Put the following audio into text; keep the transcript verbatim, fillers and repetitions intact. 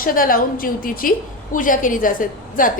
अक्षदा लावून जिवतीची पूजा केली जाते.